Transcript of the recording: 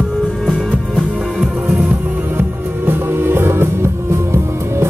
(no speech)